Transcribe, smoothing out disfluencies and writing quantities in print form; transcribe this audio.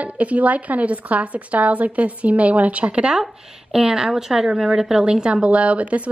If you like kind of just classic styles like this, you may want to check it out. And I will try to remember to put a link down below, but this